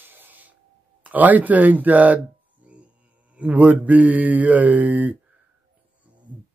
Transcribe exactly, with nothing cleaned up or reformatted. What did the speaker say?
I think that would be a